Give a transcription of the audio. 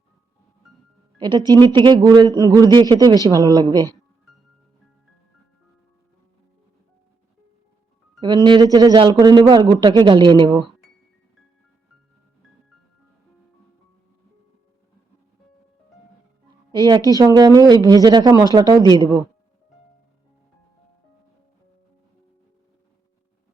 এটা চিনির থেকে গুড় দিয়ে খেতে বেশি ভালো লাগবে। এবার নেড়ে চেড়ে জাল করে নেব আর গুড়টাকে গালিয়ে নেব। এই একই সঙ্গে আমি ওই ভেজে রাখা মশলাটাও দিয়ে দেবো।